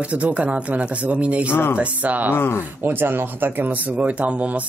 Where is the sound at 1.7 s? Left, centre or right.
Right.